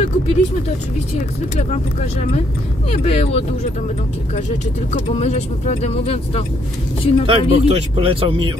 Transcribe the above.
Kupiliśmy to oczywiście jak zwykle wam pokażemy. Nie było dużo, tam będą kilka rzeczy tylko, bo my żeśmy, prawdę mówiąc, to się napalili. Tak, bo ktoś polecał mi.